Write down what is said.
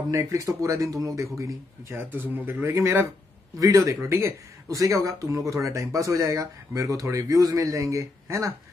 अब नेटफ्लिक्स तो पूरा दिन तुम लोग देखोगे नहीं, शायद तो तुम लोग देख लो, लेकिन मेरा वीडियो देख लो, ठीक है। उससे क्या होगा, तुम लोग को थोड़ा टाइम पास हो जाएगा, मेरे को थोड़े व्यूज मिल जाएंगे, है ना।